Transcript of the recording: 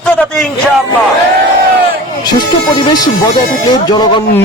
জাতি ইনশাআল্লাহ। সুষ্ঠু পরিবেশ বজায় থাকলে জনগণ।